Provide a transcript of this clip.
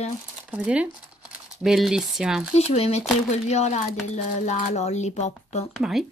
Fa vedere? Bellissima. Io ci voglio mettere quel viola della Lollipop. Vai.